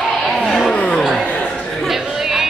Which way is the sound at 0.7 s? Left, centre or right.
Left.